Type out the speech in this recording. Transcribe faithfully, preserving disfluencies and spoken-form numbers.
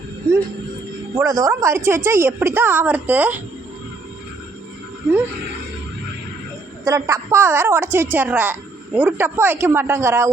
ம் இவ்வளோ தூரம் பறித்து வச்சா எப்படி தான் ஆவறது? ம் இதில் டப்பா வேறு உடச்சி வச்சிட்ற, ஒரு டப்பா வைக்க மாட்டேங்கிற.